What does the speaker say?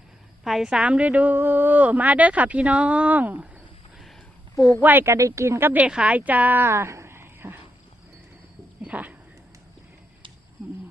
ไผ่สามฤดู มาเด้อค่ะพี่น้อง ปลูกไว้ก็ได้กินกับได้ขายจ้า ค่ะ นี่ค่ะ